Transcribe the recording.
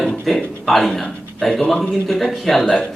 উঠতে পারি না। তাই তোমাকে কিন্তু এটা খেয়াল রাখতে।